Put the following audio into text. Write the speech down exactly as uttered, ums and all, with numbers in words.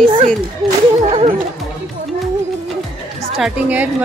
Sale starting at.